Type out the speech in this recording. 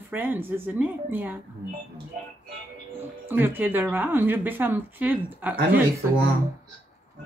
Friends, isn't it? Yeah. You kid around, you become kid. Ano ito ah?